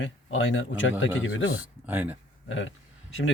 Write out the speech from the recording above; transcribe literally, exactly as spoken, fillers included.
Aynı uçaktaki gibi değil mi? Aynen. Evet. Şimdi.